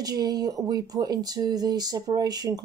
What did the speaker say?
Energy we put into the separation.